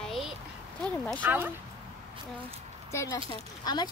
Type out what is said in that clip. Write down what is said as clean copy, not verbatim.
Is that a mushroom? No. Dead mushroom. I'm gonna.